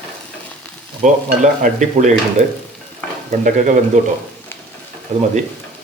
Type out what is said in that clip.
അപ്പോൾ നല്ല അടിപൊളിയായിട്ടുണ്ട്. വെണ്ടക്കൊക്കെ വെന്തു കേട്ടോ, അത് മതി.